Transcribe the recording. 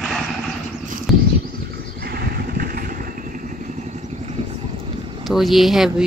तो ये है।